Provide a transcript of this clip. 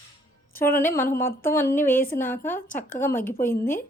చూడండి, మనకు మొత్తం అన్నీ వేసినాక చక్కగా మగ్గిపోయింది.